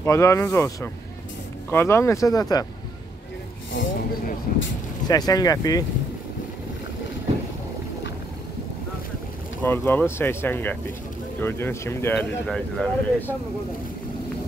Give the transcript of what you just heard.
Bazarınız olsun. Qardalı neçə ətə? 80 qəpik. Qardalı 80 qəpik. Gördüyünüz kimi dəyərli izləyicilərimiz.